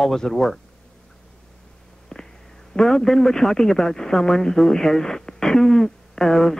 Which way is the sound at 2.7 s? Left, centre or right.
Centre.